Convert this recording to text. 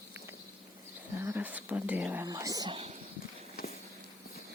Зараз подивимося.